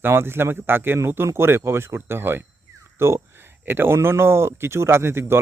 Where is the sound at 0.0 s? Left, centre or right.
Right.